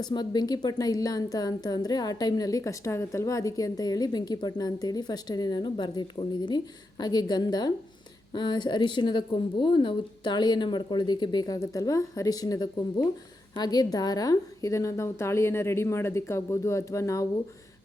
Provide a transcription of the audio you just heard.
ಅಕಸ್ಮಾತ್ ಬೆಂಕಿಪಟ್ಟಣ ಇಲ್ಲ ಅಂತ ಅಂದರೆ ಆ ಟೈಮ್ನಲ್ಲಿ ಕಷ್ಟ ಆಗುತ್ತಲ್ವ, ಅದಕ್ಕೆ ಅಂತ ಹೇಳಿ ಬೆಂಕಿಪಟ್ಟಣ ಅಂತೇಳಿ ಫಸ್ಟೇ ನಾನು ಬರೆದಿಟ್ಕೊಂಡಿದ್ದೀನಿ. ಹಾಗೆ ಗಂಧ, ಅರಿಶಿಣದ ಕೊಂಬು, ನಾವು ತಾಳಿಯನ್ನು ಮಾಡ್ಕೊಳ್ಳೋದಕ್ಕೆ ಬೇಕಾಗುತ್ತಲ್ವ ಅರಿಶಿಣದ ಕೊಂಬು, ಹಾಗೆ ದಾರ. ಇದನ್ನು ನಾವು ತಾಳಿಯನ್ನು ರೆಡಿ ಮಾಡೋದಕ್ಕಾಗ್ಬೋದು ಅಥವಾ ನಾವು.